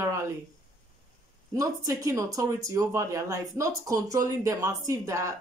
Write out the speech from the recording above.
Not taking authority over their life, not controlling them as if they are.